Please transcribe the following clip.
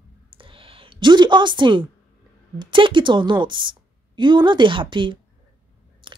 Judy Austin, take it or not, you will not be happy.